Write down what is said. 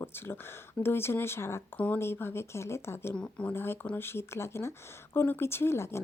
করছিল। দুইজনে সারাক্ষণ এইভাবে খেলে, তাদের মনে হয় কোনো শীত লাগে না, কোনো কিছুই লাগে না।